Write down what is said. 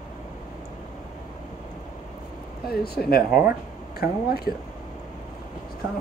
Hey, this ain't that hard. Kind of like it. It's kind of